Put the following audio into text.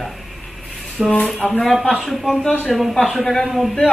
তো আপনারা 550 এবং 500 টাকার মধ্যে।